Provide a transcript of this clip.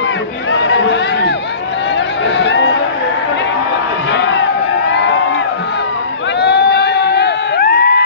کھڈی بن کے ہویا سی۔ تے سانوں۔